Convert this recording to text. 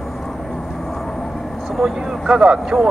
その優香が今日。